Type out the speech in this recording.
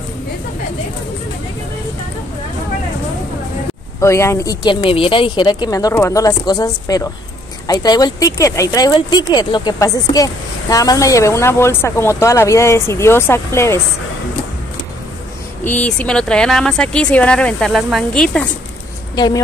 Oigan, y quien me viera dijera que me ando robando las cosas, pero ahí traigo el ticket, ahí traigo el ticket. Lo que pasa es que nada más me llevé una bolsa como toda la vida decidiosa, plebes. Y si me lo traía nada más aquí, se iban a reventar las manguitas. Y ahí me